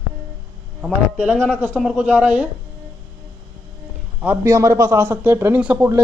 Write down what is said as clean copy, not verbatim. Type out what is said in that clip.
हमारा तेलंगाना कस्टमर को जा रहा है ये। आप भी हमारे पास आ सकते हैं, ट्रेनिंग सपोर्ट ले।